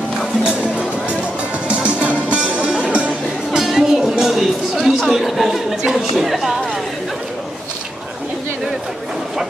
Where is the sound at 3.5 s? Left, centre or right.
Centre.